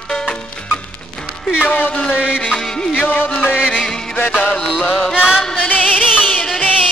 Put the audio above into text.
You're the lady that I love. I'm the lady, the lady.